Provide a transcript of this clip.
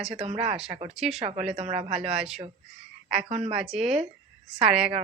আছো তোমরা? আশা করছি সকলে তোমরা ভালো আছো। এখন বাজে 11:30।